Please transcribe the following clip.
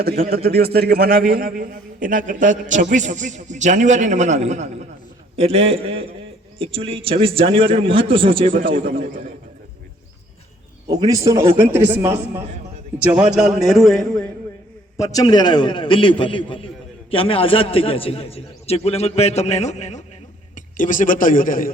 ગણતંત્ર દિવસ તરીકે મનાવીએ, એના કરતા 26 જાન્યુઆરીને મનાવીએ. એટલે એકચ્યુઅલી 26 જાન્યુઆરીનું મહત્વ શું છે એ બતાવું તમને. 1929માં જવાહરલાલ નહેરુએ પરચમ લહેરાયો દિલ્હી ઉપર કે અમે આઝાદ થઈ ગયા છીએ, જે ગુલ અહમદભાઈ તમને એનો એ વિશે બતાવ્યું ત્યારે.